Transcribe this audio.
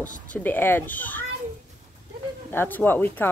To the edge. That's what we call.